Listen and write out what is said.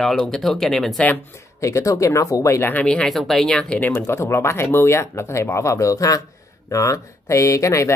Đo luôn kích thước cho anh em mình xem. Thì kích thước em nó phủ bì là 22 cm nha. Thì anh em mình có thùng loa bass 20 á là có thể bỏ vào được ha. Đó, thì cái này về.